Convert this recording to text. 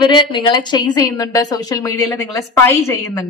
ഇവര് നിങ്ങളെ ചേസ് ചെയ്യുന്നുണ്ട്, സോഷ്യൽ മീഡിയയിൽ നിങ്ങളെ സ്പൈ ചെയ്യുന്നുണ്ട്.